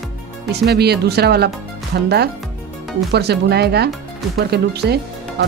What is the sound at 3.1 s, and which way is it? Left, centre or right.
Speech, right.